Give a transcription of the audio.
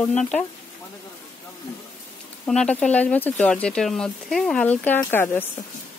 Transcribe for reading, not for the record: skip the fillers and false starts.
ওড়নাটা চলে আসবে হচ্ছে জর্জেটের মধ্যে, হালকা কাজ আছে।